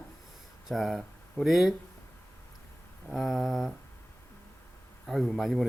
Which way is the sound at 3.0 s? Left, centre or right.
Centre.